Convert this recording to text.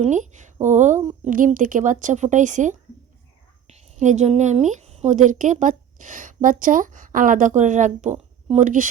ও ডিম থেকে বাচ্চা ফুটাইছে, এই জন্যে আমি ওদেরকে বাচ্চা আলাদা করে রাখবো। মুরগির।